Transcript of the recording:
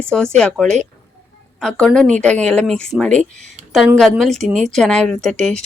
ಸೋಸಿ ಹಾಕ್ಕೊಳ್ಳಿ. ಹಾಕ್ಕೊಂಡು ನೀಟಾಗಿ ಎಲ್ಲ ಮಿಕ್ಸ್ ಮಾಡಿ ತಣ್ಣಗಾದ್ಮೇಲೆ ತಿನ್ನಿ, ಚೆನ್ನಾಗಿರುತ್ತೆ ಟೇಸ್ಟ್.